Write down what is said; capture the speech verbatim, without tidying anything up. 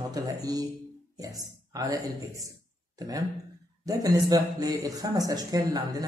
نحط لها E S على ال base، تمام. ده بالنسبة للخمس أشكال اللي عندنا.